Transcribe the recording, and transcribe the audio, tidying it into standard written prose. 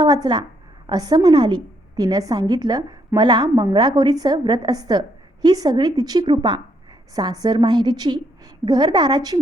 वाचला असं म्हणाली. तिनं सांगितलं, मला मंगळागौरीचं व्रत असतं. ही सगळी तिची कृपा. सासर माहेरची, घरदाराची.